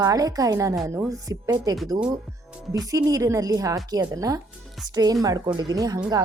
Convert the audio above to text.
ಬಾಳೆಕಾಯಿನ ನಾನು ಸಿಪ್ಪೆ ತೆಗೆದು ಬಿಸಿ ನೀರಿನಲ್ಲಿ ಹಾಕಿ ಅದನ್ನು ಸ್ಟ್ರೇನ್ ಮಾಡ್ಕೊಂಡಿದ್ದೀನಿ. ಹಂಗೆ.